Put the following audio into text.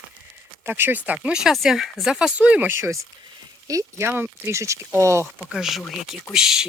Так, щось так. Ну, зараз я зафасуємо щось. І я вам трішечки, ох, покажу, які кущі.